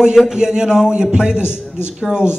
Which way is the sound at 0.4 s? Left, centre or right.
Centre.